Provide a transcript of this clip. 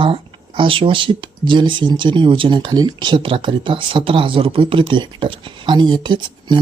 आश्वासित जलसिंचन योजनेखालील क्षेत्राकरिता 17,000 रुपये प्रति हेक्टर आणि येथेच.